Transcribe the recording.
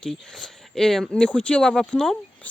Не хотіла вапном.